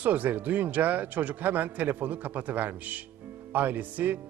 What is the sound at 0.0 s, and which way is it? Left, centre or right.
A man's voice, right.